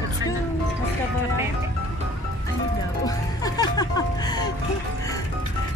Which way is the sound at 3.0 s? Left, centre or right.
Centre.